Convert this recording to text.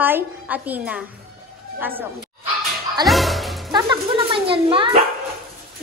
Kay Athena. Pasok. Alam, tatakbo naman yan, ma.